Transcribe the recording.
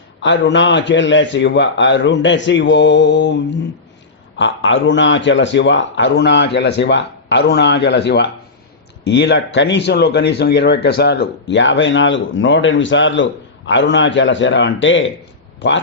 అరుణాచల శివ అరుణ శివో, అరుణాచల శివ అరుణాచల శివ అరుణాచల శివ, ఇలా కనీసంలో కనీసం 21 సార్లు, 54, 108 సార్లు అరుణాచల శివ అంటే.